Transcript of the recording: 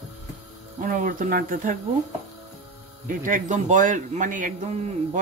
অনবরত নাড়তে থাকবো। এটা একদম বয়েল, মানে একদম।